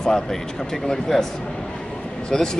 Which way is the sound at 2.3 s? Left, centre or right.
Centre.